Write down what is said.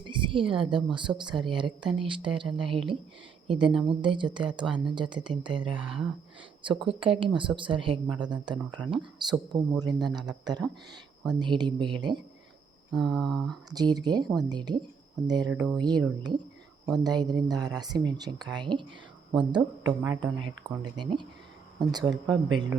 ಬಿಸಿಯಾದ ಮೊಸಪ್ಪು ಸಾರು ಯಾರಿಗೆ ತಾನೇ ಇಷ್ಟ ಇರಲ್ಲ ಹೇಳಿ? ಇದನ್ನು ಮುದ್ದೆ ಜೊತೆ ಅಥವಾ ಅನ್ನದ ಜೊತೆ ತಿಂತಾಯಿದ್ರೆ ಆಹಾ. ಸೊ ಕ್ವಿಕ್ಕಾಗಿ ಮಸೊಪ್ಪು ಸಾರು ಹೇಗೆ ಮಾಡೋದು ಅಂತ ನೋಡೋಣ. ಸೊಪ್ಪು 3ರಿಂದ 4 ಥರ, ಒಂದು ಹಿಡಿ ಬೇಳೆ, ಜೀರಿಗೆ ಒಂದು ಹಿಡಿ, ಒಂದೆರಡು ಈರುಳ್ಳಿ, ಒಂದು 5ರಿಂದ 6 ಹಸಿಮೆಣ್ಸಿನ್ಕಾಯಿ, ಒಂದು ಟೊಮ್ಯಾಟೊನ ಇಟ್ಕೊಂಡಿದ್ದೀನಿ, ಒಂದು ಸ್ವಲ್ಪ ಬೆಳ್ಳುಳ್ಳಿ.